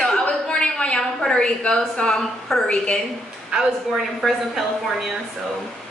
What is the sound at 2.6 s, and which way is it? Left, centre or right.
Speech, left.